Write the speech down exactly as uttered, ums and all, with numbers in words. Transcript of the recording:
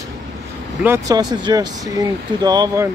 Blood sausages into the oven.